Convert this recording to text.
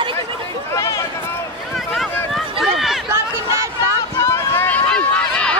Stop.